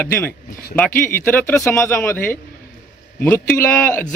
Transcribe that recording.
माध्यम आहे. बाकी इतरत्र समाजामध्ये मृत्यूला.